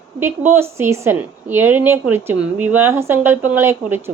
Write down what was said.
Big boss season 7നെക്കുറിച്ചും വിവാഹ സങ്കല്പങ്ങളെക്കുറിച്ചും.